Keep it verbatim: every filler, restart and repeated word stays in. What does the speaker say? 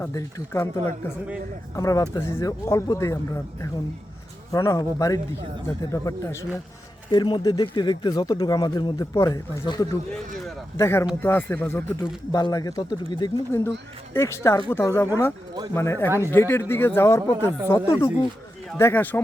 তাদের একটু ক্লান্ত লাগতেছে। আমরা ভাবতেছি যে অল্পতেই আমরা এখন রওনা হব বাড়ির দিকে, যাতে ব্যাপারটা আসলে এর মধ্যে দেখতে দেখতে যতটুকু আমাদের মধ্যে পড়ে বা যতটুকু দেখার মতো আছে বা যতটুকু ভাল লাগে ততটুকুই দেখবো, কিন্তু এক্সট্রা আর কোথাও যাব না। মানে এখন গেটের দিকে যাওয়ার পথে যতটুকু দেখা সম্ভব।